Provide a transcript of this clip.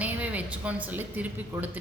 வச்சுக்கோன்னு சொல்லி திருப்பி கொடுத்து.